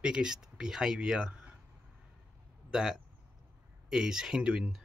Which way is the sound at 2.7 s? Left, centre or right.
Centre.